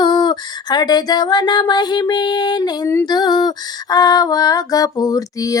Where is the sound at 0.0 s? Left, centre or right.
Left.